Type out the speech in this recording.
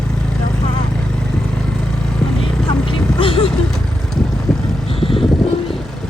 เดี๋ยวค่ะ วันนี้ทำคลิป